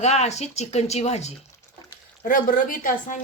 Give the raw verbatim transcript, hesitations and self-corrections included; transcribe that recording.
बघा अशी चिकनची भाजी रबरबीत असा.